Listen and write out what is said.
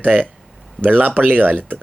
വെള്ളാപ്പള്ളി കാലത്ത്.